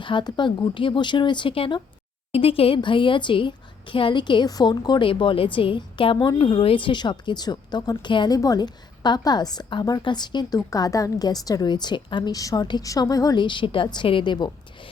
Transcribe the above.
হাত পা গুটিয়ে বসে রয়েছে কেন? এদিকে ভাইয়াজি খেয়ালিকে ফোন করে বলে যে কেমন রয়েছে সব কিছু। তখন খেয়ালি বলে, পাপাস, আমার কাছে কিন্তু কাদান গ্যাসটা রয়েছে, আমি সঠিক সময় হলে সেটা ছেড়ে দেব।